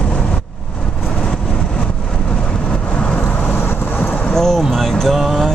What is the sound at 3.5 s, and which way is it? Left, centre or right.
Vehicle, left.